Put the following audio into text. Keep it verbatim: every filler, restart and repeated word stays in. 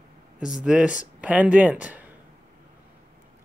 Is this pendant.